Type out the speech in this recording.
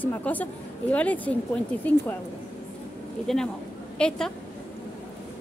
Cosas y vale 55 euros. Y tenemos esta.